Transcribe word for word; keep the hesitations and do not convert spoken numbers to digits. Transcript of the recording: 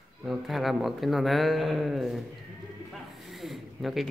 Nó tha là một cái nó đó. Nó cái.